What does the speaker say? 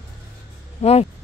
Rồi.